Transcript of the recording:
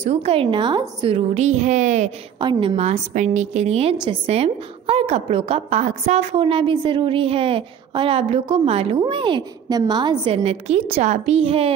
वुज़ू करना ज़रूरी है और नमाज़ पढ़ने के लिए जिस्म और कपड़ों का पाक साफ़ होना भी ज़रूरी है। और आप लोग को मालूम है, नमाज़ जन्नत की चाबी है।